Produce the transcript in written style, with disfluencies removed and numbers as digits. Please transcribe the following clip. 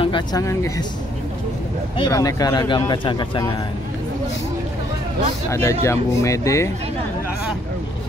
Kacangan guys, beraneka ragam kacang-kacangan. Ada jambu mede.